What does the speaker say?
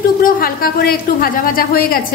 টুকরো হালকা করে একটু ভাজা ভাজা হয়ে গেছে।